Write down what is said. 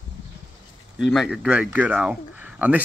You make a very good owl. And this